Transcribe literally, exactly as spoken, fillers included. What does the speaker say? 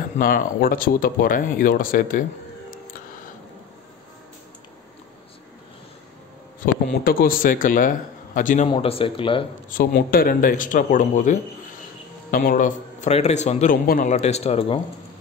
நான் உடச்சி ஊற்ற போகிறேன் இதோட சேர்த்து. ஸோ இப்போ முட்டைக்கோஸ் சேர்க்கலை, அஜினமோட்டோ சேர்க்கலை. ஸோ முட்டை ரெண்டை எக்ஸ்ட்ரா போடும்போது நம்மளோட ஃப்ரைட் ரைஸ் வந்து ரொம்ப நல்லா டேஸ்ட்டாக இருக்கும்.